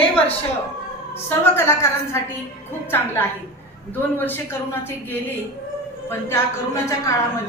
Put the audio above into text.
हे वर्ष सर्व कलाकारांसाठी खूप चांगलं आहे. 2 वर्षे करोनाचे गेले, पण त्या करोनाच्या काळामध्ये.